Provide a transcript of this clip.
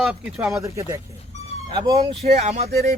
কিছু আমাদেরকে দেখে এবং সে আমাদের এই।